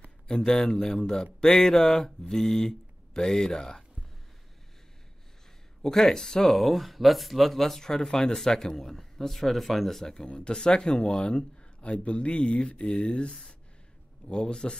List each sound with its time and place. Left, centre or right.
0.3 s speech: centre
5.8 s speech: centre
10.1 s speech: left
13.3 s speech: centre
14.2 s speech: left